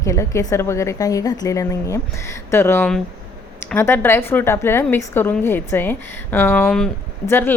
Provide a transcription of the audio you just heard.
केलं, केसर वगैरे काही घातलेलं नाही आहे. तर आता ड्रायफ्रूट आपल्याला मिक्स करून घ्यायचं आहे. जर